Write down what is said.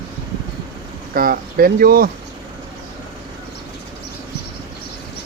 ก็เป็นอยู่